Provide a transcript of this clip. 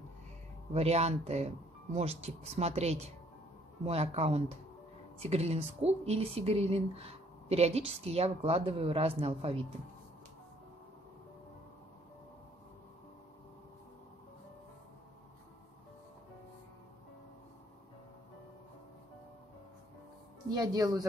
Варианты можете посмотреть мой аккаунт Сигрилин School или Сигрилин. Периодически я выкладываю разные алфавиты. Я делаю